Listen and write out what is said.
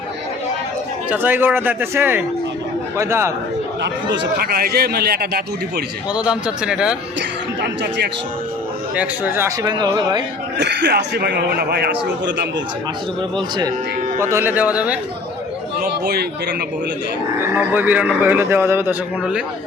চাচা, এই গরুটা দাঁতেছে? কয় দাঁত? দাঁত ফুটেছে, ফাঁকা হয়েছে, মানে একটা দাঁত উঠে পড়েছে। কত দাম চাচ্ছেন এটার? দাম চাচ্ছি 100। 100। এটা 80 ভেঙে হবে ভাই? 80 ভাঙা হবে না ভাই, 80-র উপরে দাম বলছে। 80-র উপরে বলছে। কত হলে দেওয়া যাবে? 90 92 হলে দেওয়া। 90 92 হলে দেওয়া যাবে দর্শক মন্ডলী।